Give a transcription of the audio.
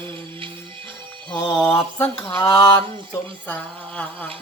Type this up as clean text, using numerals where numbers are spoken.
หอบสังขารสมสาร